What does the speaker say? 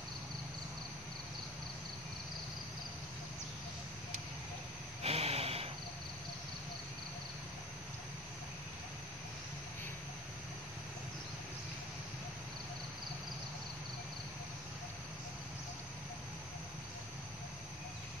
(no speech)